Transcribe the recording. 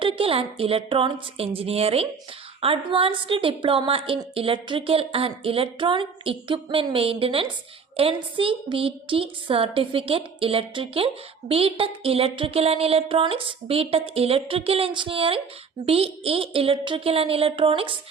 Electrical and Electronics Engineering, Advanced Diploma in Electrical and Electronic Equipment Maintenance, NCVT Certificate Electrical, BTech Electrical and Electronics, BTech Electrical Engineering, BE Electrical and Electronics.